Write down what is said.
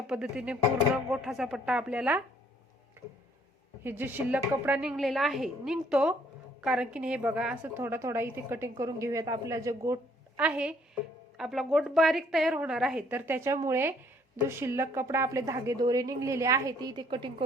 पद्धतीने पूर्ण गोठाचा पट्टा आपल्याला हे जे शिल्लक कपडा निघलेला आहे निघतो, कारण की हे बघा असं थोडा थोडा इथे कटिंग करून घेऊयात. आपला जे गोट आहे आपला गोट बारीक तयार होणार आहे, तर त्याच्यामुळे जो शिल्लक कपडा आपले धागे दोरे निघलेले आहे ते इथे कटिंग.